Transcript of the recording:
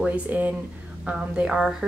Boys in. They are her.